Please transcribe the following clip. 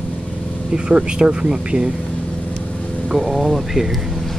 You first start from up here, go all up here.